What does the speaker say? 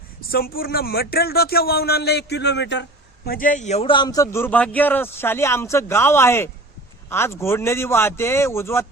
संपूर्ण मटेरियल डोक्यावर वाहून आणलं 1 किलोमीटर. म्हणजे एवढं आमचं दुर्भाग्यशाली आमचं गाव आहे. आज घोड नदी वाहते, उजवा.